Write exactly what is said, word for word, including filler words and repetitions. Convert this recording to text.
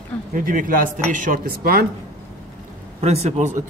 نبدي ب class ثري short span. Principles.